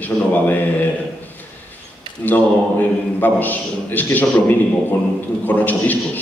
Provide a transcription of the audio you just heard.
Eso no va a haber. No, vamos, es que eso es lo mínimo con 8 discos.